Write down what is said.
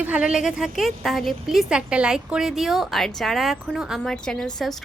ভালো লেগে থাকে তাহলে প্লিজ একটা লাইক করে দিও, আর যারা এখনও আমার চ্যানেল সাবস্ক্রাইব